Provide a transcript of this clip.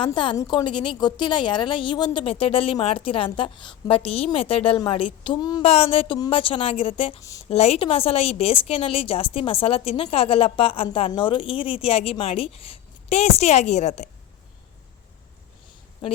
ಅಂತ ಅಂದ್ಕೊಂಡಿದ್ದೀನಿ. ಗೊತ್ತಿಲ್ಲ ಯಾರೆಲ್ಲ ಈ ಒಂದು ಮೆಥಡಲ್ಲಿ ಮಾಡ್ತೀರಾ ಅಂತ, ಬಟ್ ಈ ಮೆಥಡಲ್ಲಿ ಮಾಡಿ ತುಂಬ ಅಂದರೆ ತುಂಬ ಚೆನ್ನಾಗಿರುತ್ತೆ. ಲೈಟ್ ಮಸಾಲ, ಈ ಬೇಸಿಗೆನಲ್ಲಿ ಜಾಸ್ತಿ ಮಸಾಲ ತಿನ್ನೋಕ್ಕಾಗಲ್ಲಪ್ಪ ಅಂತ ಅನ್ನೋರು ಈ ರೀತಿಯಾಗಿ ಮಾಡಿ ಟೇಸ್ಟಿಯಾಗಿ ಇರುತ್ತೆ. ನೋಡಿ.